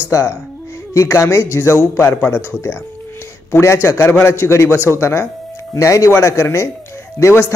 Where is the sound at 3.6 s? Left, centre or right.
Left.